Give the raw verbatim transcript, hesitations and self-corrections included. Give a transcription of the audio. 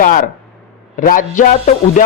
राज्यात उद्या.